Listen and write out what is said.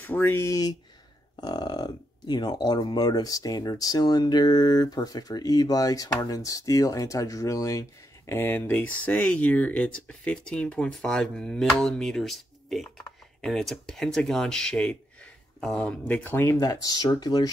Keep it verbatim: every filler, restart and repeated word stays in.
Free, uh, you know, automotive standard cylinder, perfect for e-bikes, hardened steel, anti-drilling, and they say here it's fifteen point five millimeters thick, and it's a pentagon shape. Um, they claim that circular